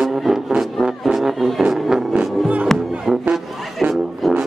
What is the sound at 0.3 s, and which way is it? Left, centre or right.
Music, centre.